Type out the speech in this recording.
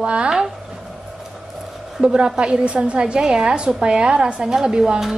Beberapa irisan saja ya, supaya rasanya lebih wangi.